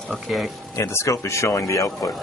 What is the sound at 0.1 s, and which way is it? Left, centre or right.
Speech, centre.